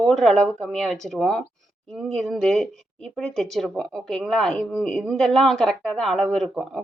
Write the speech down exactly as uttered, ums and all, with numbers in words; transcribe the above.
போடுற அளவு கம்மியாக வச்சுருவோம். இங்கிருந்து இப்படி தைச்சிருப்போம். ஓகேங்களா? இவ் இதெல்லாம் கரெக்டாக தான் அளவு இருக்கும்.